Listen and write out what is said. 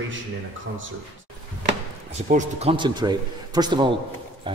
In a concert? I suppose to concentrate, first of all,